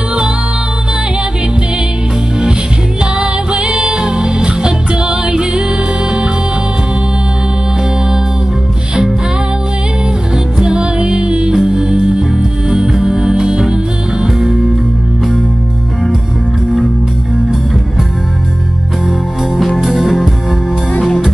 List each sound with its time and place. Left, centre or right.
3.2 s music: right
10.6 s music: right
19.8 s music: centre